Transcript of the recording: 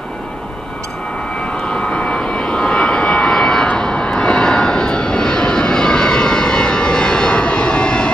(no speech)